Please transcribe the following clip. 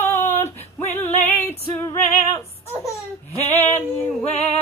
We lay to rest anywhere.